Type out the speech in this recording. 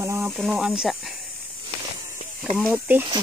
Mga punuan sa kamuti.